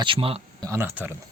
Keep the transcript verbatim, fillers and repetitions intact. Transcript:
Açma anahtarını.